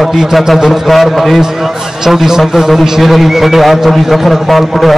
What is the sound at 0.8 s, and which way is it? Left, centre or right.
Speech, centre.